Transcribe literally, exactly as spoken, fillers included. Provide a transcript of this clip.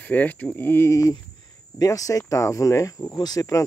Fértil e bem aceitável, né? O que você plantar.